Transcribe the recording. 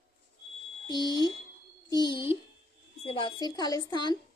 T T, इसके बाद फिर खाली स्थान।